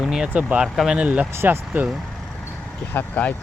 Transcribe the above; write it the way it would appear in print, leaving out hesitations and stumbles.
दुनियाचं बारकाव्यानं लक्ष असतं की हा काय.